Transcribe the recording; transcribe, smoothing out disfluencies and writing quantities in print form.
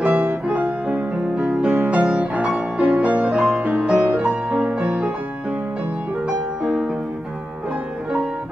(no speech)